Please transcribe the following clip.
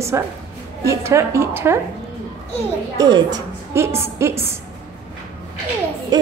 This one. Eater, eater. It. It's.